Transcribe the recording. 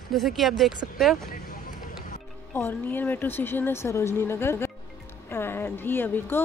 जैसे कि आप देख सकते हैं। और near metro station है Sarojini Nagar. And here we go.